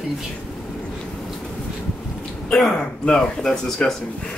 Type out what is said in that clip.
Peach. No, that's disgusting.